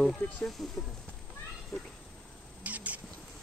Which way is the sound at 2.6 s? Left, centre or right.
Right.